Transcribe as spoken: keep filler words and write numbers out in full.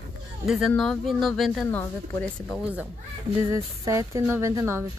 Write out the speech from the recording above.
dezenove e noventa e nove por esse baúzão. dezessete e noventa e nove.